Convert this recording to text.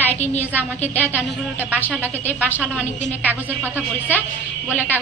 ID নিয়ে যা আমাকে দেয়, তার ওটা বাসালাকে দেয়। বাসালা অনেকদিনের কাগজের কথা বলছে, বলে।